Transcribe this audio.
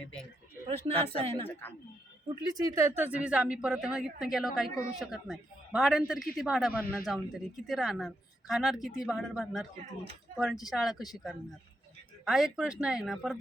प्रश्न असा आहे ना, कुठलीच इथं तजवीज आम्ही परत मग इथनं गेलो काही करू शकत नाही. भाड्यानं तर किती भाडं भरणार, जाऊन तरी किती राहणार, खाणार किती, भाडं भरणार किती, पोरांची शाळा कशी करणार, हा एक प्रश्न आहे ना. परत.